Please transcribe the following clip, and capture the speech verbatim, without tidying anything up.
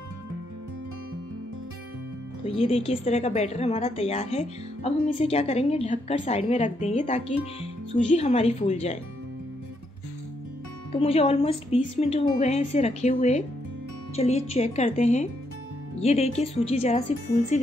तो ये देखिए इस तरह का बैटर हमारा तैयार है। अब हम इसे क्या करेंगे, ढककर साइड में रख देंगे ताकि सूजी हमारी फूल जाए। तो मुझे ऑलमोस्ट बीस मिनट हो गए हैं इसे रखे हुए। चलिए चेक करते हैं। ये देखिए सूजी ज़रा सी फूल सी।